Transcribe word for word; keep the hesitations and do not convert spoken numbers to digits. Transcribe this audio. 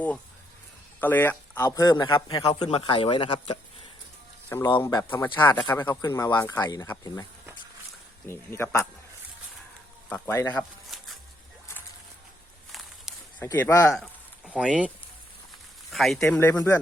ก็เลยเอาเพิ่มนะครับ ให้เขาขึ้นมาไข่ไว้นะครับจะ จำลองแบบธรรมชาตินะครับ ให้เขาขึ้นมาวางไข่นะครับ เห็นไหม นี่นี่ก็ปัก ปักไว้นะครับ สังเกตว่าหอย ไข่เต็มเลยเพื่อนๆ